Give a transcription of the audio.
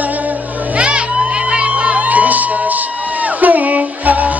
Quizás nunca.